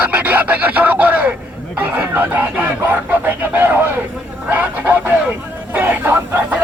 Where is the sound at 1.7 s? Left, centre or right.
Right.